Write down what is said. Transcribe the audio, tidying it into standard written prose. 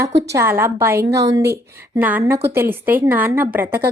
నాకు చాలా భయంగా ఉంది. నాన్నకు తెలిస్తే నాన్న బ్రతక.